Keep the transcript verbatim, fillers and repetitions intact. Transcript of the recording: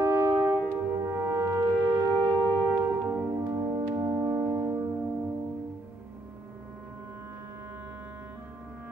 (no speech)